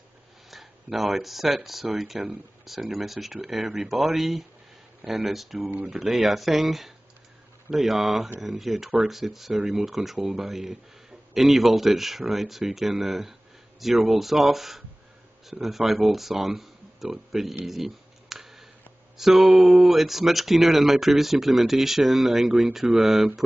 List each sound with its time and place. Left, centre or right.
0.5 s speech: centre
5.7 s speech: right
5.9 s speech: centre
17.6 s a sound: centre
19.1 s mantra: centre
19.6 s speech: centre